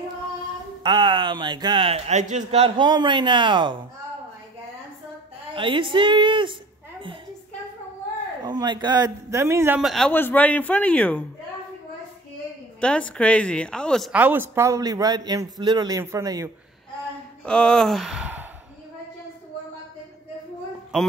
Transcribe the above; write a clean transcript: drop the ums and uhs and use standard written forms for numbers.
Oh my God, I just got home right now. Oh my God, I'm so tired. Are you serious? I just came from work. Oh my God, that means I was right in front of you. Traffic was heavy, man. That's crazy. I was probably literally in front of you. Oh. Did you have a chance to warm up the food? Oh.